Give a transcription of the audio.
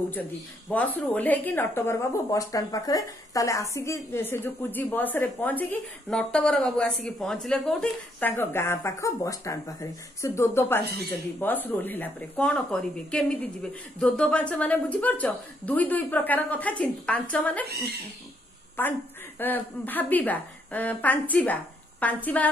ହଉଛନ୍ତି। ବସରୁ ଓହ୍ଲେଇକି ନଟବର ବାବୁ ବସଷ୍ଟାଣ୍ଡ ପାଖରେ ତାହେଲେ ଆସିକି ସେ ଯୋଉ କୁଜି ବସରେ ପହଞ୍ଚିକି ନଟବର ବାବୁ ଆସିକି ପହଞ୍ଚିଲେ କୋଉଠି? ତାଙ୍କ ଗାଁ ପାଖ ବସଷ୍ଟାଣ୍ଡ ପାଖରେ। ସେ ଦୋଦ ପାଞ୍ଚ ହଉଛନ୍ତି ବସରୁ ଓହ୍ଲେଇଲା ପରେ, କଣ କରିବେ, କେମିତି ଯିବେ? ଦୋଦ ପାଞ୍ଚ ମାନେ ବୁଝିପାରୁଛ? ଦୁଇ ଦୁଇ ପ୍ରକାର କଥା। ପାଞ୍ଚ ମାନେ ଭାବିବା, ପାଞ୍ଚିବା, ପାଞ୍ଚିବା।